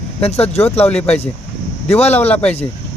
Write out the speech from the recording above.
त्यांचा ज्योत लावली पाहिजे, दिवा लावला पाहिजे.